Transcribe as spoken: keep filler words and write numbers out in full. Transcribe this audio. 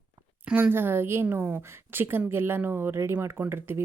ಒಂದು ಏನು ಚಿಕನ್ಗೆಲ್ಲನೂ ರೆಡಿ ಮಾಡ್ಕೊಂಡಿರ್ತೀವಿ.